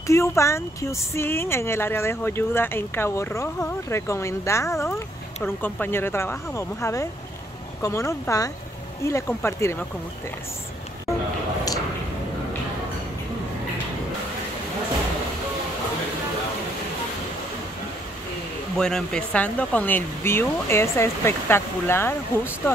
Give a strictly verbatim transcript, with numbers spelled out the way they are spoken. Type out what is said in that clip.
Cuban Cuisine en el área de Joyuda en Cabo Rojo, recomendado por un compañero de trabajo. Vamos a ver cómo nos va y le compartiremos con ustedes. Bueno, empezando con el view, es espectacular, justo.